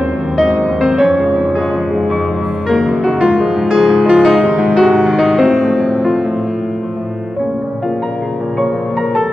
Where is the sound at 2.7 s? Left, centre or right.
Centre.